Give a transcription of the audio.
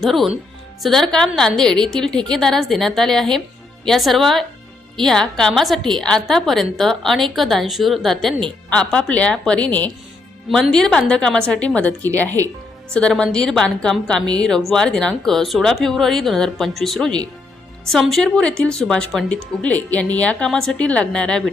धरून सदर काम नांदेड येथील ठेकेदारास देण्यात आले आहे. या सर्व या कामासाठी आतापर्यंत अनेक दानशूर दात्यांनी आपापल्या परीने मंदिर बांधकामासाठी मदत केली आहे. सदर मंदिर बांधकाम कामी रविवार दिनांक 16 फेब्रुवारी 2025 रोजी समशेरपूर येथील सुभाष पंडित उगले यांनी या कामासाठी लागणाऱ्या.